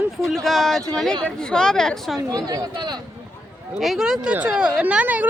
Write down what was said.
ফুল গাছ, মানে সব একসঙ্গে। এগুলো তো না না, এগুলো।